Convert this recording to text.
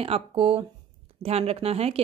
आपको ध्यान रखना है कि।